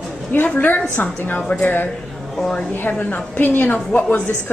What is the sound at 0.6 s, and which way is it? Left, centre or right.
A woman's voice, left.